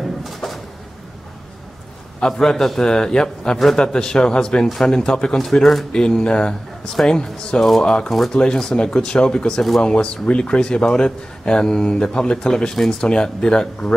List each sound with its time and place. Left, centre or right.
0.0 s a sound: centre
2.1 s a man's voice: centre
8.1 s a man's voice: centre
8.4 s speech: centre